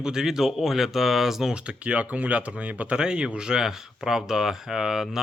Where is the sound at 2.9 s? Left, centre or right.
Centre.